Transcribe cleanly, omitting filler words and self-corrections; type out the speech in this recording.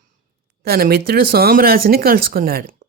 తన మిత్రుడు సోమరాజుని కలుసుకున్నాడు.